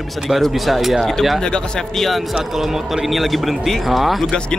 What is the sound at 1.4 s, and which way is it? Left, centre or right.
Speech, centre.